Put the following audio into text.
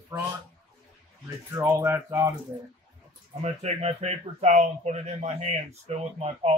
Front, make sure all that's out of there. I'm going to take my paper towel and put it in my hand, still with my